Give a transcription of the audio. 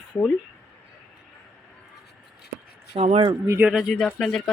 ফুল। তো আমার ভিডিওটা যদি আপনাদের কাছে